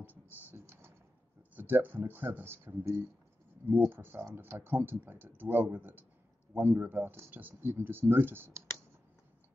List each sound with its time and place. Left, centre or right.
0.0 s typing: right
1.5 s speech: right